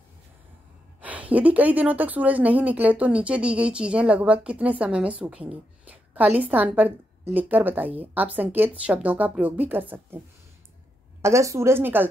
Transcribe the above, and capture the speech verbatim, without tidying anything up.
यदि कई दिनों तक सूरज नहीं निकले तो नीचे दी गई चीज़ें लगभग कितने समय में सूखेंगी? खाली स्थान पर लिखकर बताइए। आप संकेत शब्दों का प्रयोग भी कर सकते हैं। अगर सूरज निकलता।